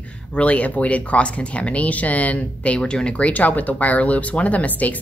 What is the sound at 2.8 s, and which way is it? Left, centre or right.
A woman's voice, centre.